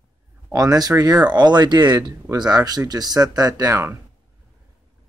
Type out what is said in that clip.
On this right here, all I did was actually just set that down.